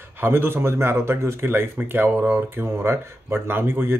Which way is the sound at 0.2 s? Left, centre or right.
Right.